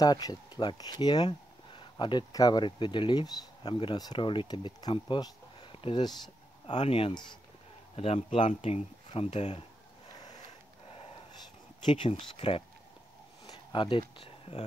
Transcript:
Touch it like here. I did cover it with the leaves. I'm gonna throw a little bit compost. This is onions that I'm planting from the kitchen scrap. I did.